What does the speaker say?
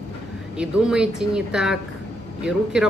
И думаете не так, и руки